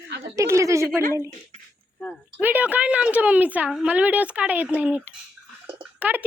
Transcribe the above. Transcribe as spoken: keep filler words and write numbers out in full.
टिकली तुझी पडलेली. व्हिडिओ काढ ना आमच्या मम्मीचा. मला व्हिडिओच काढा येत नाही नीट. काढते.